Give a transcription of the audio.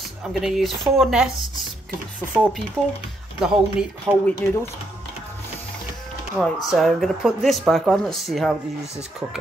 I'm going to use 4 nests, because it's for 4 people, the whole wheat noodles. Right, so I'm going to put this back on. Let's see how to use this cooker.